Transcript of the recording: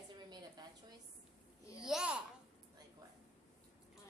Ever made a bad choice? Yeah. Like what? When